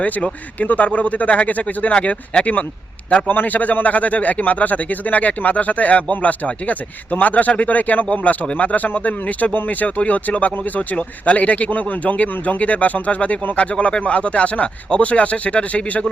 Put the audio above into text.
হয়েছিল, কিন্তু তার পরবর্তীতে দেখা গেছে কিছুদিন আগে একটি তার প্রমাণ হিসেবে যেমন দেখা যায় যে একটি মাদ্রাসাতে কিছুদিন আগে একটি মাদ্রাসাতে বোম ব্লাস্ট হয়, ঠিক আছে। তো মাদ্রাসার ভিতরে কেন বোম ব্লাস্ট হবে? মাদ্রাসার মধ্যে নিশ্চয়ই বোম মিশে তৈরি হচ্ছিল বা কোনো কিছু হচ্ছিল। তাহলে এটা কি কোনো জঙ্গিদের বা সন্ত্রাসবাদীর কোনো কার্যকলাপের আওতাতে আসে না? অবশ্যই আসে। সেই বিষয়গুলো।